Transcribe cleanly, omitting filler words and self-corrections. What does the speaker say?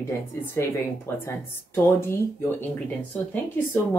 It's very, very important. Study your ingredients. So thank you so much.